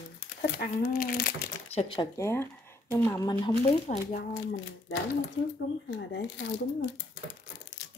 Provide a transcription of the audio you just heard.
Thích ăn nó sực sực vậy á, nhưng mà mình không biết là do mình để nó trước đúng hay là để sau đúng nữa.